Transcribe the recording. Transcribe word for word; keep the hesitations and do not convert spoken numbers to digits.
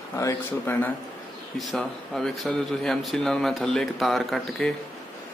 آ ایکسل پینا حصہ۔ آ ویکھ سکدے ہو تسیں، ایم سیل نال میں تھلے اک تار کٹ کے۔